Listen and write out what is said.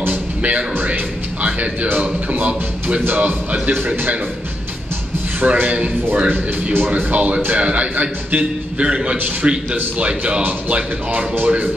Manta Ray. I had to come up with a different kind of front end for it, if you want to call it that. I did very much treat this like an automotive.